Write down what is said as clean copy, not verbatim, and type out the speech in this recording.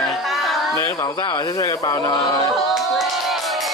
หนึ่ง สอง สาม ช่วยๆ กันเป่าหน่อย